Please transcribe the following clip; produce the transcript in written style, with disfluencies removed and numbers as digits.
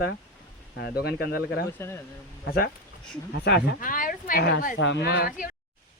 हा, दोघांनी कंजाल करा. हसा हसा हसा. हा, एवढंच माहिती. हसा मग.